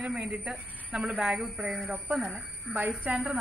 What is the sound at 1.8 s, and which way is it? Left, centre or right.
A woman's voice, right.